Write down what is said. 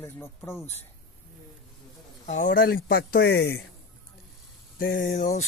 El slot produce. Ahora el impacto de dos.